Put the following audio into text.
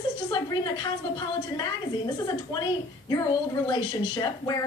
This is just like reading a Cosmopolitan magazine. This is a 20-year-old relationship where